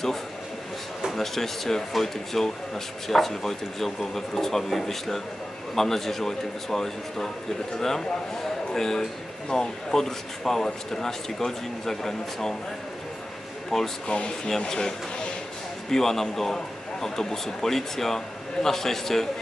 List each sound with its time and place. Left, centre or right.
1.1 s speech: centre
13.7 s speech: centre
14.1 s speech: left
14.7 s speech: centre